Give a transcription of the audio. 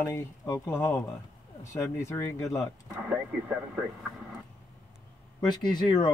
Oklahoma. 73, good luck. Thank you, 73. Whiskey 0,